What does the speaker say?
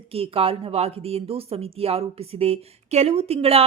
ಕಾರಣವಾಗಿದೆ ಎಂದು ಸಮಿತಿ ಆರೋಪಿಸಿದೆ. ಕೆಲವು ತಿಂಗಳ